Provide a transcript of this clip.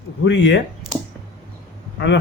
ঘুরিয়ে আমি।